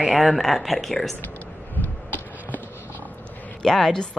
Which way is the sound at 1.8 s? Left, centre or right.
Left.